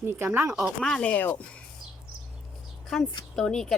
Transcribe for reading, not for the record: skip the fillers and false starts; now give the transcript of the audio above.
นี่กำลังออกมาแล้ว คันตัวนี้ก็